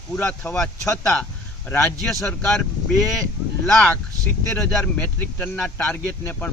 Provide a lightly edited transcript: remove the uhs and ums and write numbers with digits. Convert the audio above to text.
પૂરા થવા છતાં રાજ્ય સરકાર 2,70,000 મેટ્રિક ટનના ટાર્ગેટને પણ